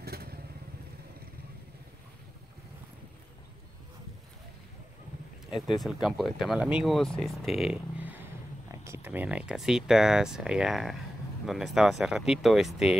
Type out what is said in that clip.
Este es el campo de Temal, amigos. Aquí también hay casitas. Allá donde estaba hace ratito,